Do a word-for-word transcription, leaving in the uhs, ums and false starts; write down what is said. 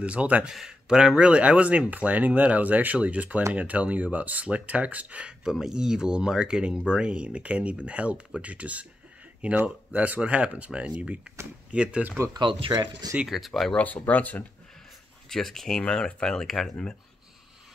This whole time. But I'm really, I wasn't even planning that. I was actually just planning on telling you about SlickText, but my evil marketing brain can't even help but you just, you know, that's what happens, man. You, be, you get this book called Traffic Secrets by Russell Brunson. It just came out. I finally got it in the mail.